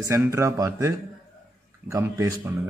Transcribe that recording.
சென்டராக பார்த்து come paste பண்ணுங்கள்.